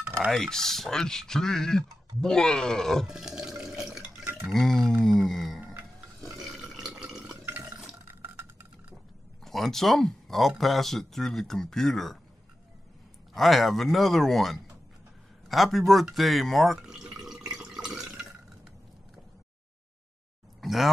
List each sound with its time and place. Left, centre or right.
0.3 s speech: centre
3.1 s water: centre
4.1 s stir: right
4.5 s speech: centre
4.9 s a sound: centre
6.4 s water: centre
8.1 s a sound: right
9.4 s speech: centre
13.3 s speech: centre
15.9 s drip: centre
20.6 s roaring cats: centre